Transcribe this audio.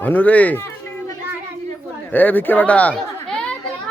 হনু রে, এ ভিক্ষে বেটা।